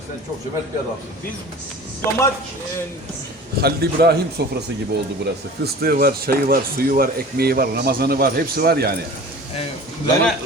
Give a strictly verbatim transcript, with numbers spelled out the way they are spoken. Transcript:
Sen çok cömert bir adamsın. Biz domat e, Halil İbrahim sofrası gibi oldu burası. Fıstığı var, çayı var, suyu var, ekmeği var, Ramazanı var, hepsi var yani. E,